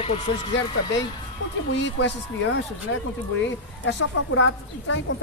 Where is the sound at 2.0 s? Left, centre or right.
Left.